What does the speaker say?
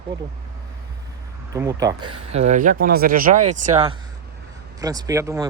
Ходу. Тому так. Як вона заряджається? В принципі, я думаю,